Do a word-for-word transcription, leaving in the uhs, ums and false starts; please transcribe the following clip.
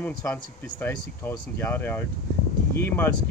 fünfundzwanzigtausend bis dreißigtausend Jahre alt, die jemals